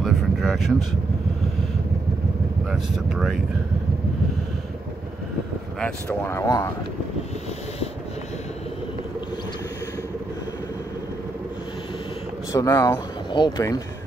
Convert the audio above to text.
Different directions. That's the bright. That's the one I want. So now I'm hoping.